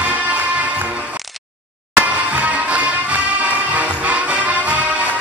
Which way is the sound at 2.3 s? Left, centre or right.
Right.